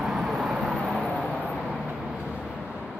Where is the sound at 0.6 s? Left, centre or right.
Centre.